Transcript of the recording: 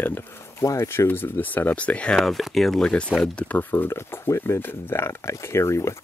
And why I chose the setups they have, and like I said, the preferred equipment that I carry with.